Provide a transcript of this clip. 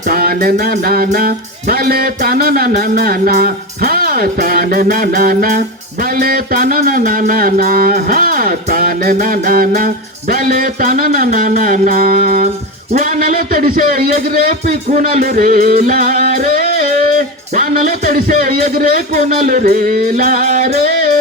తానే నానా భలే తన నానా హా తానే నానా భలే తన నానా హా తానే నానా భలే తన నానా. వానలో తడిసే ఎగిరే కూనలు రేలారే, వానలో తడిసే ఎగిరే కూనలు రేలారే.